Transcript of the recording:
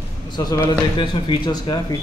सबसे पहले देखते हैं इसमें फीचर्स क्या है।